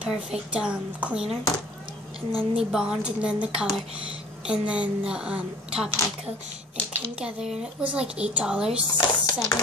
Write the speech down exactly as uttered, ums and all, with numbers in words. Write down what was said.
Perfect um, cleaner, and then the bond, and then the color, and then the um, top high coat. It came together, and it was like eight dollars, seven.